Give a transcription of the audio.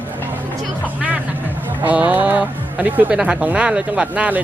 ขึ้นชื่อของน่านนะคะ อ๋อ อันนี้คือเป็นอาหารของน่านเลยจังหวัดน่านเลย